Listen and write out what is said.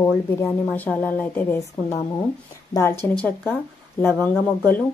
Old biryani మసాలాలు అయితే వేసుకుందాము. దాల్చిన చెక్క, లవంగ మొగ్గలు.